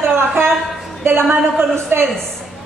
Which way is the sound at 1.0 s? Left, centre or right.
Right.